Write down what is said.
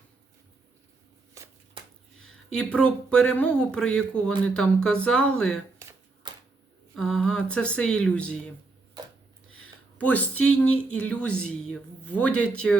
І про перемогу, про яку вони там казали, ага, це все ілюзії. Постійні ілюзії вводять.